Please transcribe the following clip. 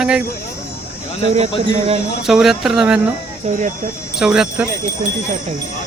सांगा एकदा. 7499. 7499. 74. 74. 2928.